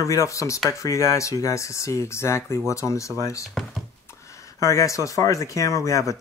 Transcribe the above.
I'll read off some spec for you guys so you guys can see exactly what's on this device. Alright guys, so as far as the camera, we have a